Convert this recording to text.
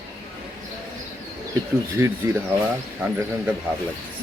একটু ঝিরঝির হাওয়া, ঠান্ডা ঠান্ডা ভাব লাগতেছে।